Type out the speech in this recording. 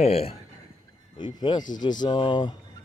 Yeah, these pastors just.